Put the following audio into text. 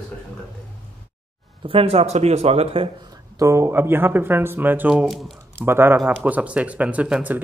Discussion करते हैं। तो फ्रेंड्स आप सभी का स्वागत है। तो अब यहाँ पे फ्रेंड्स मैं जो बता रहा था आपको सबसे एक्सपेंसिव पेंसिल।